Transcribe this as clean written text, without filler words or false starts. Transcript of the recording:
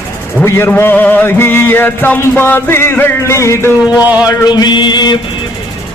உயர்வாகிய தம்பதிகள் நீடு வாழ்வீர்.